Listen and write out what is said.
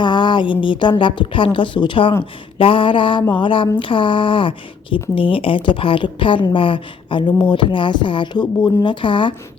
ค่ะยินดีต้อนรับทุกท่านเข้าสู่ช่องดาราหมอลำค่ะ คลิปนี้แอดจะพาทุกท่านมาอนุโมทนาสาธุบุญนะคะ